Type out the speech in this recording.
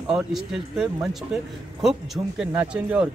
और स्टेज पे, मंच पे खूब झूम के नाचेंगे और।